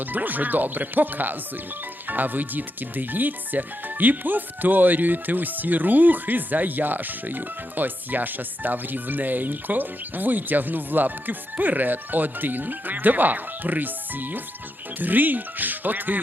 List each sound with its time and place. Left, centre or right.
0.0 s speech: right